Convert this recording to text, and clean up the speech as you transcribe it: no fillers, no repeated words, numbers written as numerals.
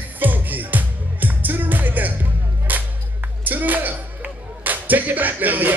Funky. To the right now. To the left. Take it back now, y'all.